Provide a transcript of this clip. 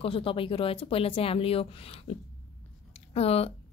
कसो तपाईँको रहेछ। पहिला चाहिँ हामीले यो।